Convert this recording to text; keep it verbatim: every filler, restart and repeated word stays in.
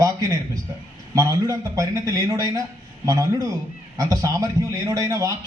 వాక్యం నేర్పిస్తారు. మన అల్లుడు అంత పరిణతి లేనోడైనా, మన అల్లుడు అంత సామర్థ్యం లేనోడైనా వాక్యం.